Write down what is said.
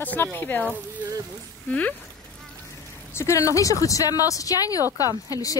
Dat snap je wel. Hm? Ze kunnen nog niet zo goed zwemmen als dat jij nu al kan, Lucille.